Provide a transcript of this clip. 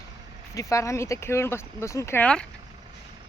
Free fire आम्ही इथे खेळून बसून खेळणार.